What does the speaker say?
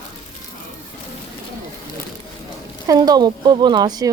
팬더 못 뽑은 아쉬움.